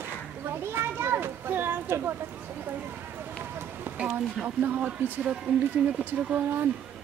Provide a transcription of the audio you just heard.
अपना हाथ पीछे रख, उंगली फिंगर पीछे रखो अरहान।